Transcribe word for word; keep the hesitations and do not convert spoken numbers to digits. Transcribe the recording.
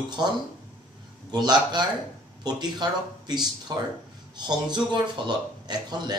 দুখন গোলাকাৰ প্ৰতিসাৰক পৃষ্ঠৰ সংযোগৰ ফলত এখন।